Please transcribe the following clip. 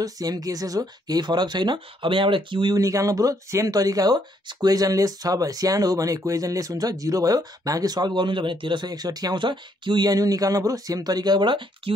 Same cases हो, केही फरक छैन। अब यहाँबाट क्युयु निकाल्नु पऱ्यो, सेम तरिका हो। कोहेजनलेस छ भने, स्यान्ड हो भने कोहेजनलेस हुन्छ, जिरो भयो। बाँकी सल्भ गर्नुहुन्छ भने 1361 आउँछ। क्युएनयु निकाल्नु पऱ्यो, सेम तरिकाबाट। क्यु।